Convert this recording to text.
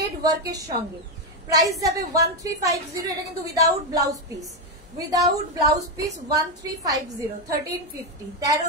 ওয়ার্কের সঙ্গে। প্রাইস যাবে 1350। এটা কিন্তু without blouse piece, without blouse piece 1350, 1350, 13।